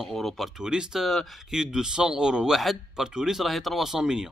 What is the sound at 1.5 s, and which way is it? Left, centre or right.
Speech, centre.